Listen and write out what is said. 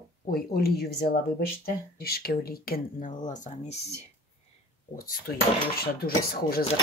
Ой, олію взяла, вибачте. Трішки олійки налила замість оцту яблучна, дуже схоже за.